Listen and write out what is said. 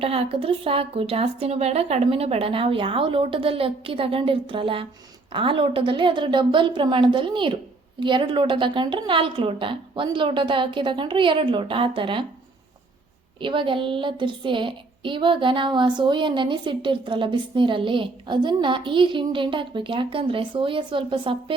ಹಾಕಿದ್ರೆ ಸಾಕು, ಜಾಸ್ತಿನೂ ಬೇಡ ಕಡಿಮೆನೂ ಬೇಡ. ನಾವು ಯಾವ ಲೋಟದಲ್ಲಿ ಅಕ್ಕಿ ತಗೊಂಡಿರ್ತಾರಲ್ಲ ಆ ಲೋಟದಲ್ಲಿ ಅದರ ಡಬ್ಬಲ್ ಪ್ರಮಾಣದಲ್ಲಿ ನೀರು. 2 ಲೋಟ ತಗೊಂಡ್ರೆ 4 ಲೋಟ, 1 ಲೋಟ ಅಕ್ಕಿ ತಗೊಂಡ್ರೆ 2 ಲೋಟ, ಆ ಥರ. ಇವಾಗೆಲ್ಲ ತಿರ್ಸಿ ಇವಾಗ ನಾವು ಆ ಸೋಯಾ ನೆನೆಸಿಟ್ಟಿರ್ತಾರಲ್ಲ ಬಿಸಿನೀರಲ್ಲಿ, ಅದನ್ನು ಈಗ ಹಿಂಡಿ ಹಿಂಡಿ ಹಾಕ್ಬೇಕು. ಯಾಕಂದರೆ ಸೋಯಾ ಸ್ವಲ್ಪ ಸಪ್ಪೆ.